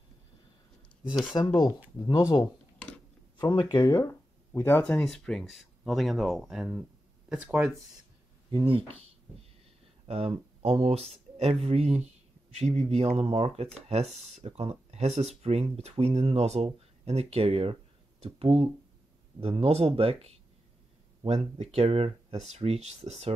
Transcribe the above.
Disassemble the nozzle from the carrier without any springs, nothing at all, and that's quite unique. Almost every GBB on the market has a spring between the nozzle and the carrier to pull the nozzle back when the carrier has reached a